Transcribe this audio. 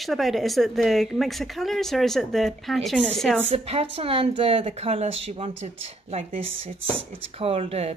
About it, is it the mix of colours or is it the pattern itself? It's the pattern and the colours she wanted like this. It's called.